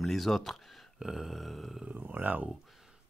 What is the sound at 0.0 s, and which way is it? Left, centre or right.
Speech, centre.